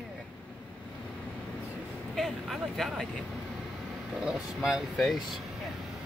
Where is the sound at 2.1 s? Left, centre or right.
Centre.